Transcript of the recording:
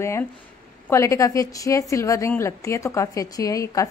हैं। क्वालिटी काफ़ी अच्छी है, सिल्वर रिंग लगती है तो काफ़ी अच्छी है ये। काफ़ी।